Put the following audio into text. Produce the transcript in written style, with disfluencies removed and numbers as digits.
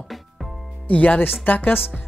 Y ya destacas.